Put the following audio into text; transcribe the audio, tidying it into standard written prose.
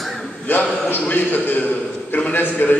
Я можу виїхати в Кременецький район.